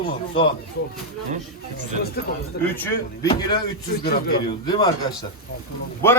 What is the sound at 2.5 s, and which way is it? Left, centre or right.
Speech, left.